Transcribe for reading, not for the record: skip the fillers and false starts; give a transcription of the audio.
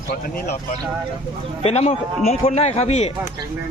อันนี้เราตอน เป็นน้ำมงคลได้ครับพี่